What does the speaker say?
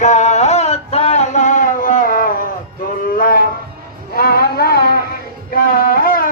সালাওয়াতুল্লাহ আলাইকা।